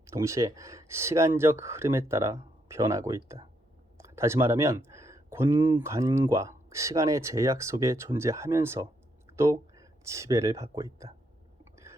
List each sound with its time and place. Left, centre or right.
0.0 s speech: centre